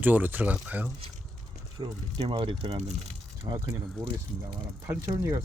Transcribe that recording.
쪽으로 들어갈까요? 몇 개 마을이 들어갔는가 정확하게는 모르겠습니다만 판촌리가.